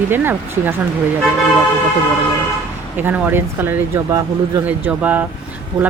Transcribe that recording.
দিলে না সিংহাসন ভরে যাবে। এই দেখো কত বড় বড়। এখানে অরেঞ্জ কালারের জবা, হলুদ রঙের জবা, গোলাপ।